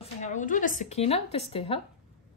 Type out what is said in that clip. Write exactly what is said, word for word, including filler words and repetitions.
فيها عود ولا سكينة تستيها.